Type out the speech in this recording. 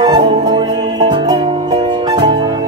(no speech)